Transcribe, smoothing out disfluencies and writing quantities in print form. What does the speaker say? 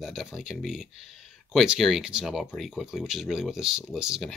That definitely can be quite scary and can snowball pretty quickly, which is really what this list is going to